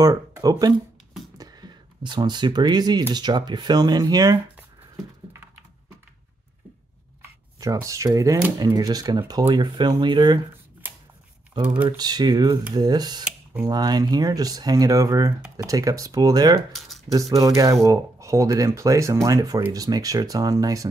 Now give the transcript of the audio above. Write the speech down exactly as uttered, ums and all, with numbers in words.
Open. This one's super easy. You just drop your film in here, drop straight in, and you're just gonna pull your film leader over to this line here. Just hang it over the take-up spool there. This little guy will hold it in place and wind it for you. Just make sure it's on nice and